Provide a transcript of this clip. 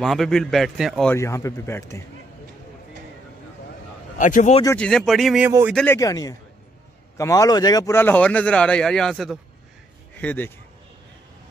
वहाँ पे भी बैठते हैं और यहाँ पे भी बैठते हैं। अच्छा, वो जो चीज़ें पड़ी हुई हैं वो इधर लेके आनी है। कमाल हो जाएगा, पूरा लाहौर नज़र आ रहा है यार यहाँ से तो। ये देखें।